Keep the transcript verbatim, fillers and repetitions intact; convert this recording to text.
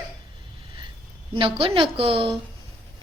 नको नको.